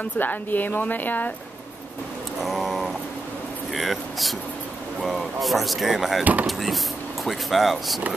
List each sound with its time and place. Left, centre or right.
0.0 s a woman's voice: left
2.4 s a sound: centre
3.7 s speech: centre